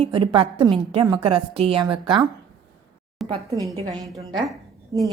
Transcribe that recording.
ഒരു 10 മിനിറ്റ് നമുക്ക് റെസ്റ്റ് ചെയ്യാൻ വെക്കാം. 10 മിനിറ്റ് കഴിഞ്ഞിട്ടുണ്ട്. ഇനി.